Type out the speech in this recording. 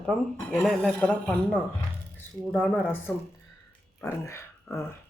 அப்புறம் ஏன்னா எல்லாம் இப்போ தான் பண்ணான். சூடான ரசம் பாருங்கள்.